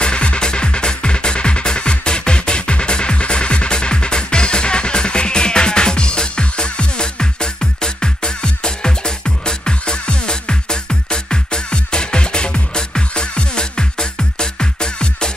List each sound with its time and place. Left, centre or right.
0.0 s music: left